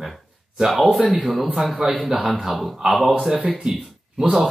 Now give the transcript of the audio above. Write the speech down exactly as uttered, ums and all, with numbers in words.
Sehr aufwendig und umfangreich in der Handhabung, aber auch sehr effektiv. Ich muss auch